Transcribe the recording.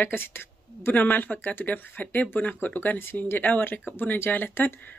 Akkasitti buna maal fakkaatu danfifadhee buna koo dhugan isiniin jedha, warri buna jaalattan.